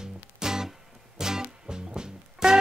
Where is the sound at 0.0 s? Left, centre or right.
Centre.